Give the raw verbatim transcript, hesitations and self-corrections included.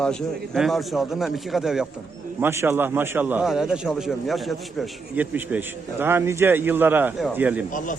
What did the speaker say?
Maaşı hem arsa aldım hem iki kat ev yaptım. Maşallah maşallah. Hala da çalışıyorum. Yaş yetmiş beş. yetmiş beş. Daha nice yıllara Eyvallah. diyelim.